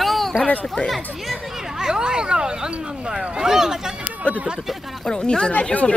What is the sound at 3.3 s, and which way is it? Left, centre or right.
Speech, centre.